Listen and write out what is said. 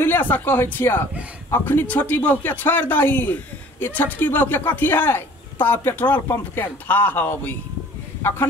पहिले से कहै छियै अखनी छोटी बहू के छोड़ि दही, ई छोटकी बहू के कथी है ता पेट्रोल पंप के था अबै अखन।